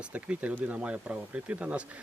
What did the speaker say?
Квітня людина має право прийти до нас.